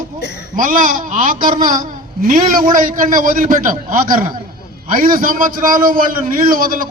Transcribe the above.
మళ్ళా ఆఖరణ నీళ్లు కూడా ఇక్కడనే వదిలిపెట్టాం. ఆఖరణ 5 సంవత్సరాలు వాళ్ళు నీళ్లు.